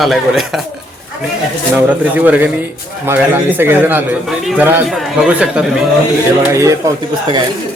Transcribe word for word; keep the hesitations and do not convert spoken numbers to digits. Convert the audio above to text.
आलाय बोल्या. नवरात्रीची वर्गणी मागायला आम्ही सगळेजण आलोय. जरा बघू शकता तुम्ही, हे बघा, हे पावती पुस्तक आहे.